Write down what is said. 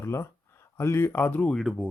ಅಲ್ಲಿ ಆದರೂ ಇಡ್ಬೋದು.